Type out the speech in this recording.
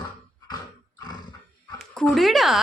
குடிடா.